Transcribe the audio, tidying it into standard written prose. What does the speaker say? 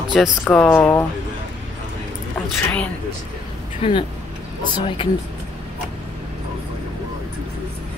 Just go, I'll try and turn it so I can.